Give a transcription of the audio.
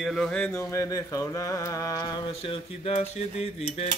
אלוהינו מלך העולם, אשר קידש ידיד מבית.